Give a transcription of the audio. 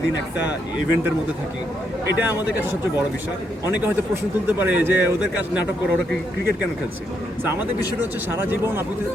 দিন একটা ইভেন্টের মধ্যে থাকি, এটা আমাদের কাছে সবচেয়ে বড় বিষয়। অনেকে হয়তো প্রশ্ন তুলতে পারে যে ওদের কাছে নাটক করে, ওরা ক্রিকেট কেন খেলছে? তো আমাদের বিষয়টা হচ্ছে সারা জীবন আপনি